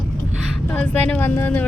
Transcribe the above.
അവസാനം വന്ന് വന്ന്.